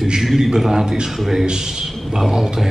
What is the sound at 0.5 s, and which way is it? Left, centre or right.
A man's voice, centre.